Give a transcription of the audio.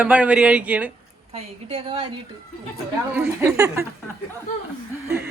പഴംപൊരി കഴിക്കാണ്. കൈ കിട്ടിയൊക്കെ വാരിയിട്ടു.